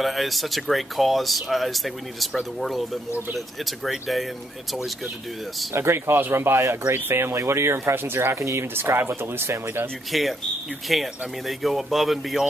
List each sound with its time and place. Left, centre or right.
0.0 s speech: centre
5.7 s speech: right
10.1 s speech: centre